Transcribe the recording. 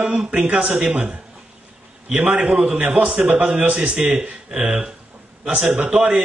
Prin casă de mână. E mare holul dumneavoastră, bărbatul dumneavoastră este la sărbătoare.